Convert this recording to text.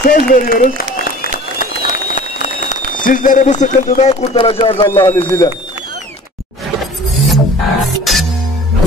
Söz veriyoruz. Sizleri bu sıkıntıdan kurtaracağız Allah'ın izniyle.